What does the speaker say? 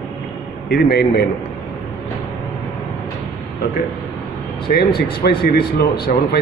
ఇది main menu. Okay, same 65 సిరీస్లో 75.